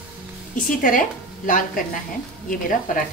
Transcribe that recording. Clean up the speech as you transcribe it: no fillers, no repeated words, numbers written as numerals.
इसी तरह लाल करना है ये मेरा पराठा।